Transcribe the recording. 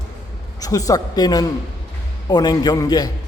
초싹되는 언행 경계.